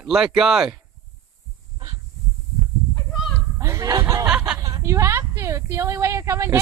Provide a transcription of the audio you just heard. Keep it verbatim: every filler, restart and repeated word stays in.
Let go. I can't. You have to. It's the only way you're coming down.